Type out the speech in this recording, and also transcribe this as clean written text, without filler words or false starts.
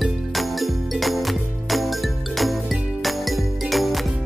(no speech)